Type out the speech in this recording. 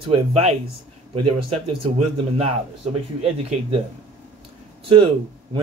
To advice, but they're receptive to wisdom and knowledge. So make sure you educate them. 2, when